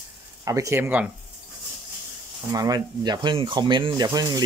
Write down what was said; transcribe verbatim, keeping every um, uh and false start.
เอาไปเคลมก่อน ประมาณว่าอย่าเพิ่งคอมเมนต์อย่าเพิ่ง